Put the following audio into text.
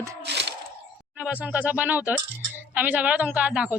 पासून कसं बनवतात आम्ही सगळं तुमका आज दाखवतो.